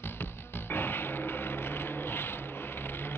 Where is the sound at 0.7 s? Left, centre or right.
Left.